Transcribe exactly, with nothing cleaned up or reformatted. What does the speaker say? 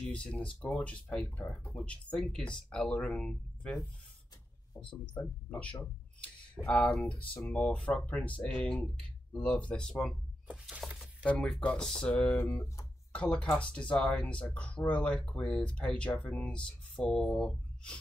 Using this gorgeous paper, which I think is Ella and Viv or something, not sure. And some more Frog Prints ink, love this one. Then we've got some Colourcast Designs acrylic with Paige Evans for